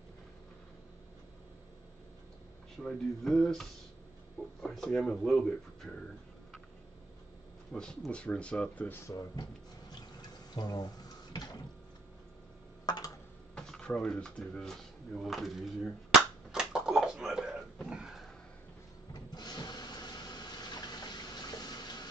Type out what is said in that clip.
Should I do this? I see I'm a little bit prepared. Let's rinse out this funnel. Probably just do this. Be a little bit easier. Oops, my bad.